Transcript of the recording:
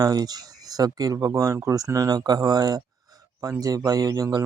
શકીર ભગવાન કૃષ્ણના કહેવાયા પાંચેય ભાઈઓ જંગલમાં.